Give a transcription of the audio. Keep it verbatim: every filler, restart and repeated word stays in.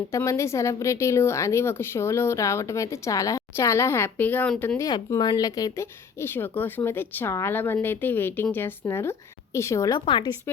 ఇంతమంది సెలబ్రిటీలు అది ఒక షోలో రావటం అయితే చాలా చాలా హ్యాపీగా ఉంటుంది అభిమానులకైతే. ఈ షో కోసం అయితే చాలా మంది అయితే వెయిటింగ్ చేస్తున్నారు. ఈ షోలో పార్టిసిపేట్.